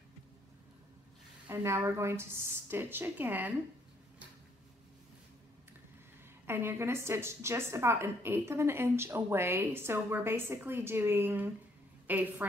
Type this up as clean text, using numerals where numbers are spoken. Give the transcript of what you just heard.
And now we're going to stitch again. And you're gonna stitch just about 1/8 of an inch away. So we're basically doing a